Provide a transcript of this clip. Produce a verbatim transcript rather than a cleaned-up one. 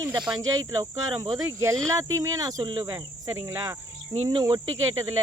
இந்த பஞ்சாயத்தில் உட்காரும்போது எல்லாத்தையுமே நான் சொல்லுவேன், சரிங்களா? நின்று ஒட்டு கேட்டதில்.